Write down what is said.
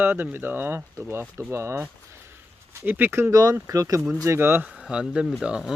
됩니다. 또박또박. 잎이 큰 건 그렇게 문제가 안 됩니다.